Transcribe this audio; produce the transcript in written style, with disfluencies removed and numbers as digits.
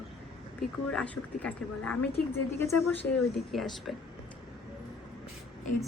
পিকুর আসক্তি কাকে বলে, আমি ঠিক যেদিকে যাবো সে ওইদিকে আসবে। এই।